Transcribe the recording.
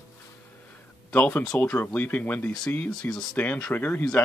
Dolphin Soldier of Leaping Windy Seas. He's a stand trigger. He's